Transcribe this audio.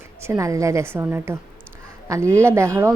പക്ഷെ നല്ല രസമാണ് കേട്ടോ. നല്ല ബഹളവും.